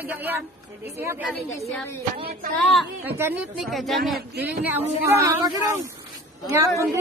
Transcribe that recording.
Ihap na ning Desiree. Kay Janet ni, kay Janet. Dili ni amo. Ya.